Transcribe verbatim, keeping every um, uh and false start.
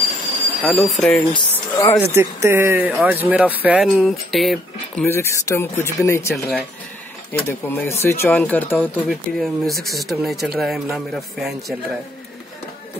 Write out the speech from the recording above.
Hello friends, आज देखते हैं, आज मेरा fan, tape, music system कुछ भी नहीं चल रहा है। ये देखो, मैं स्विच ऑन करता हूँ तो भी म्यूजिक सिस्टम नहीं चल रहा है, ना मेरा फैन चल रहा है।